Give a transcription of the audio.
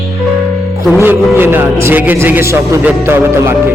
ঘুমিয়ে ঘুমিয়ে না, জেগে জেগে স্বপ্ন দেখতে হবে তোমাকে।